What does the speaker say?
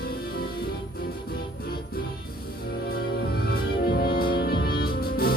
(no speech)